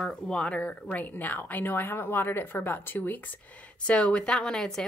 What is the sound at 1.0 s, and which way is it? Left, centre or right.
Speech, left.